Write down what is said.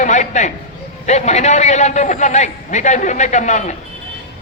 माहित नाही. एक महिन्यावर गेला आणि तो म्हटला, नाही, मी काही निर्णय करणार नाही.